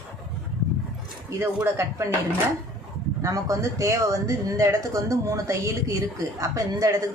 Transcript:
இதை கூட கட் பண்ணிடுங்க. நமக்கு வந்து தேவை வந்து இந்த இடத்துக்கு வந்து 3 தையலுக்கு இருக்குது. அப்போ இந்த இடத்துக்கு.